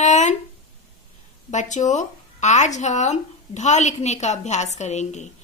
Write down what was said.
बच्चों, आज हम ढ लिखने का अभ्यास करेंगे।